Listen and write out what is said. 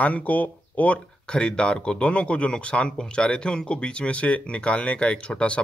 को और खरीदार को, दोनों को जो नुकसान पहुंचा रहे थे उनको बीच में से निकालने का एक छोटा सा।